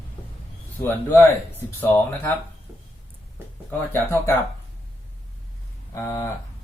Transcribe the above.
ส่วนด้วย 12 นะครับ ก็จะเท่ากับ